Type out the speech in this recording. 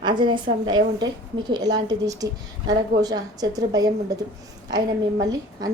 ఆంజనేయ స్వామి దయ ఉంటే మీకు ఎలాంటి దిష్టి, నరఘోష, శత్రు భయం ఉండదు. ఆయన మిమ్మల్ని.